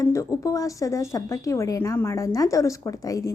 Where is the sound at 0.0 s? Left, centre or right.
Centre.